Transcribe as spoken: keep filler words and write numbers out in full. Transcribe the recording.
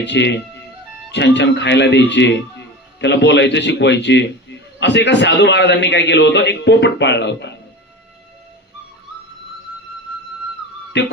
छान छान खायला द्यायचे, त्याला बोलायचं शिकवायचे. असं एका साधू महाराजांनी काय केलं होतं, एक पोपट पाळला होता. ते.